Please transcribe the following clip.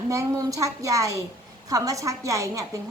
แมงมุมชักใยคำว่าชักใยเนี่ยเป็น